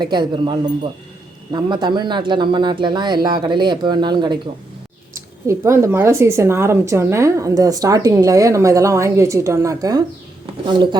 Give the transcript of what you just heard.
கிடைக்காது பெரும்பாலும் ரொம்ப. நம்ம தமிழ்நாட்டில், நம்ம நாட்டிலலாம் எல்லா கடையிலையும் எப்போ வேணாலும் கிடைக்கும். இப்போ இந்த மழை சீசன் ஆரம்பித்தோடனே அந்த ஸ்டார்டிங்லேயே நம்ம இதெல்லாம் வாங்கி வச்சுக்கிட்டோம்னாக்கா நம்மளுக்கு.